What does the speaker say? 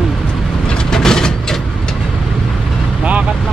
Nakakat.